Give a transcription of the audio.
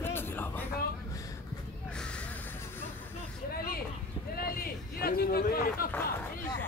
Di lava.